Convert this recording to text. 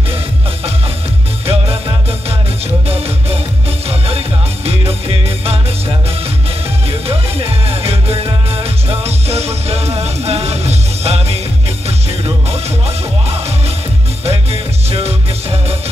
별 하나가 나를 쳐다본다. 저 별인가? 이렇게 많은 사람 중에 유별이네. 유별 나를 쳐다본다. 밤이 깊을수록 좋아 좋아. 밝음 속에 사라져.